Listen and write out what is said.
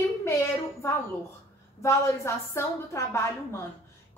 Primeiro valor, valorização do trabalho humano.